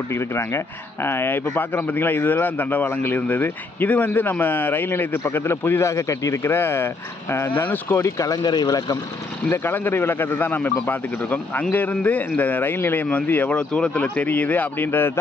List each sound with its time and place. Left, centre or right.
0.1 s a man's voice: left
8.0 s speech: left
9.5 s a man's voice: left